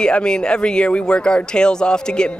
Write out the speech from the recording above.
I mean, every year we work our tails off to get